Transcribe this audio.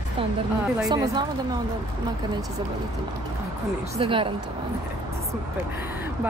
Standardno. Samo znamo da me onda makar neće zaboljeti noge. Ako ništa. Zagarantovano. Super.